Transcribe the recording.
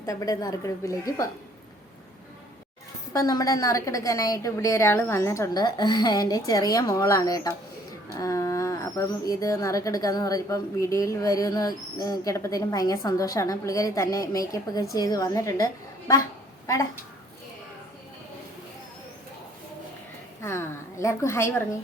നമ്മുടെ നറുക്കെടുപ്പിലേക്ക് പോകാം. ഇപ്പം നമ്മുടെ നറുക്കെടുക്കാനായിട്ട് ഇവിടെ ഒരാൾ വന്നിട്ടുണ്ട്. എന്റെ ചെറിയ മോളാണ് കേട്ടോ. അപ്പം ഇത് നറുക്കെടുക്കാന്ന് പറഞ്ഞപ്പം വീഡിയോയിൽ വരുമെന്ന് കേട്ടപ്പോഴത്തേനും ഭയങ്കര സന്തോഷമാണ്. പുള്ളിക്കാരി തന്നെ മേക്കപ്പ് ഒക്കെ ചെയ്ത് വന്നിട്ടുണ്ട്. ബാ വാടാ. ആ, എല്ലാവർക്കും ഹായ് പറഞ്ഞു.